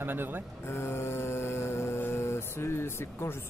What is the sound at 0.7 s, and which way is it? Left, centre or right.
Mantra, left.